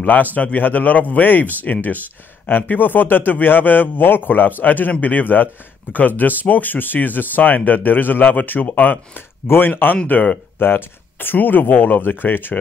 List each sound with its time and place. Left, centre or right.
0.0 s speech: left